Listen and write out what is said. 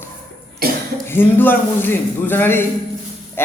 হিন্দু আর মুসলিম দুজনেরই।